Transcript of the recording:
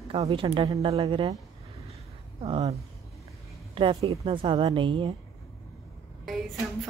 काफ़ी ठंडा ठंडा लग रहा है और ट्रैफिक इतना ज़्यादा नहीं है। हम।